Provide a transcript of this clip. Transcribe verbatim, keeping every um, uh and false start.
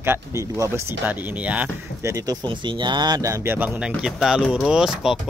Di dua besi tadi ini ya. Jadi itu fungsinya, dan biar bangunan kita lurus, kokoh.